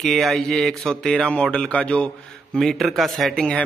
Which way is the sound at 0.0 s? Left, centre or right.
Centre.